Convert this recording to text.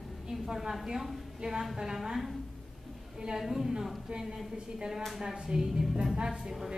Información, levanta la mano. El alumno que necesita levantarse y desplazarse por